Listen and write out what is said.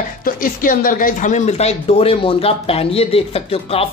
तो इसके अंदर गाइस हमें मिलता है एक डोरेमोन का पेन, ये देख सकते हो काफी।